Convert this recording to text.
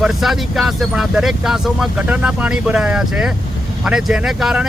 વરસાદી કાંસ છે, પણ આ દરેક કાંસોમાં ગટરના પાણી ભરાયા છે અને જેને કારણે